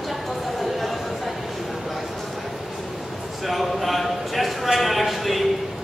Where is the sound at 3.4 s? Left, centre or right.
Centre.